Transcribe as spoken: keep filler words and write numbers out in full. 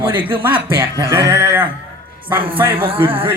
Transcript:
มื่อนี้คือมาแปลกแท้ เดี๋ยวเดี๋ยวเดี๋ยวบังไฟบ่ขึ้นคือ